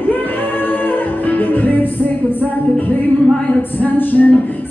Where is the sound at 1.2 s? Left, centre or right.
Left.